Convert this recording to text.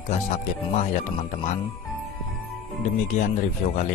Sakit maag ya teman-teman. Demikian review kali.